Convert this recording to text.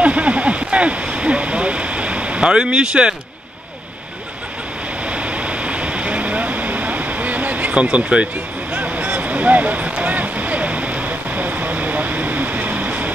Are you Michel? Concentrated.